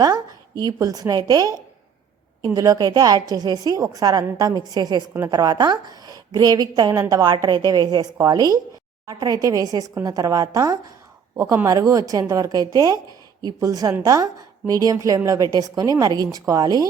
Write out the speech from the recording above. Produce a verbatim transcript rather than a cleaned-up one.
ఈ పులుసునైతే ఇందులోకైతే యాడ్ చేసేసి ఒకసారి అంతా మిక్స్ చేసేసుకున్న తర్వాత గ్రేవీకి తగినంత వాటర్ అయితే వేసేసుకోవాలి. వాటర్ అయితే వేసేసుకున్న తర్వాత ఒక మరుగు వచ్చేంత వరకు అయితే ఈ పులుసు అంతా మీడియం ఫ్లేమ్లో పెట్టేసుకొని మరిగించుకోవాలి.